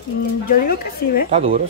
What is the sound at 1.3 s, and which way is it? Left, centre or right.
Speech, centre.